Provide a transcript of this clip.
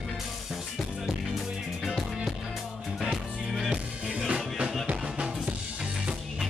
Si vos amis vous voyez, il ne reviendra pas. Même s'il venait, il ne reviendra pas. Tout ce qui fait ceci.